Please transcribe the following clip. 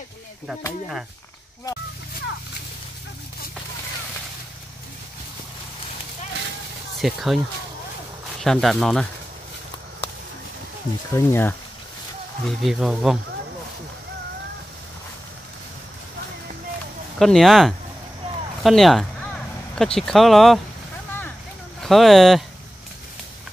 Đã tay à. Xịt khơi nha. San đặt nó nè. Nhìn khơi nhà. Vi vi vòng vòng. Con nè. Con nè. Có chỉ khơi lo. Khơi.